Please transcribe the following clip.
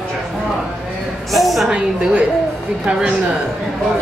That's not how you do it. You cover in the.